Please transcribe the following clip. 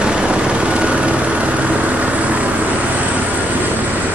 (no speech)